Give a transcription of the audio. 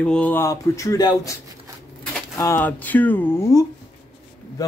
It will protrude out to the